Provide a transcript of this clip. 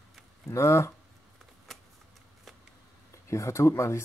Na? Hier vertut man sich.